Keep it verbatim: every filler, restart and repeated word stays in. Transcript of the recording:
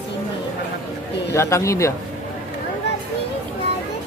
Sini Mama pikir. Datangin dia. Enggak bisa.